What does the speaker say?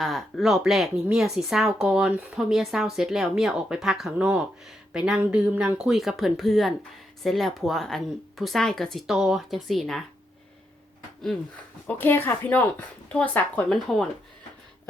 รอบแรกนี่เมียสิซาวก่อนพอเมียซาวเสร็จแล้วเมียออกไปพักข้างนอก ไปนั่งดื่มนั่งคุยกับเพื่อนๆเสร็จแล้วผัวอันผู้ชายก็สิต่อจังซี่นะ โอเคค่ะพี่น้อง โทรศัพท์ข่อยมันฮ้อน